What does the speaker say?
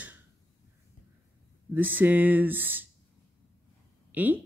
This is 8.